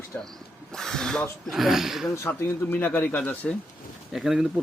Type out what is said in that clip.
Blouse পিসটা এখানে সাথে কিন্তু মিনাকারি কাজ আছে। এখানে কিন্তু।